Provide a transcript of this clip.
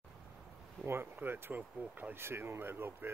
Right, got that 12 bore case sitting on that log there.